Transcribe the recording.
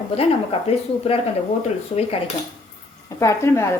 தான் நமக்கு அப்படியே சூப்பராக இருக்கும், அந்த ஹோட்டல் சுவை கிடைக்கும். இப்போ அடுத்து நம்ம அதை